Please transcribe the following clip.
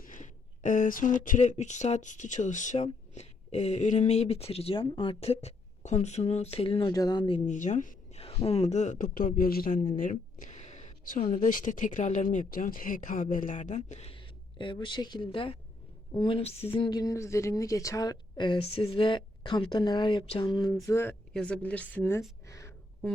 Sonra türev 3 saat üstü çalışacağım. Üremeyi bitireceğim artık. Konusunu Selin Hoca'dan dinleyeceğim. Olmadı doktor biyolojiden dinlerim. Sonra da işte tekrarlarımı yapacağım FKB'lerden. Bu şekilde umarım sizin gününüz verimli geçer. Siz de kampta neler yapacağınızı yazabilirsiniz.